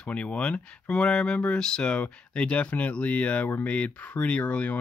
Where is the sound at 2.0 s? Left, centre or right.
Left.